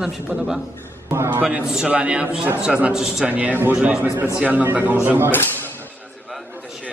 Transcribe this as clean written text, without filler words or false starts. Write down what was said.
Nam się podoba. Koniec strzelania, przyszedł czas na czyszczenie. Włożyliśmy specjalną taką żyłkę, tak się nazywa, i to się